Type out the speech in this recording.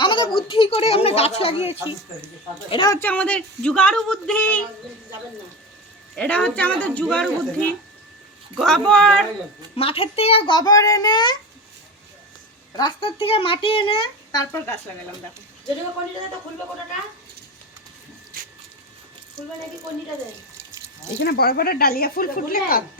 আমাদের বুদ্ধি করে আমরা গাছ লাগিয়েছি। এটা হচ্ছে আমাদের জুগাড়ু বুদ্ধি, এটা হচ্ছে আমাদের জুগাড়ু বুদ্ধি। গোবর মাঠের থেকে গোবর এনে, রাস্তার থেকে মাটি এনে তারপর গাছ লাগালাম। দেখো। যেটুকু কন্ডিটা তো খুলবে, কোটাটা খুলবে নাকি কন্ডিটা দেয়? এখানে বড় বড় ডালিয়া ফুল ফুটলে।